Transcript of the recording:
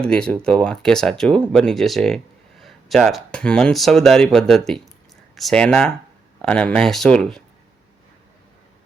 દઈશું તો વાક્ય સાચું બની જશે. 4, મનસબદારી પદ્ધતિ સેના અને મહેસૂલ.